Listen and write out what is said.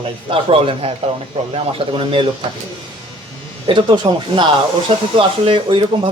তার প্রবলেম, হ্যাঁ, তার অনেক প্রবলেম আমার সাথে কোনো মেয়ে লোক থাকলে। এটা তো সমস্যা না, ওর সাথে তো আসলে ওই রকম।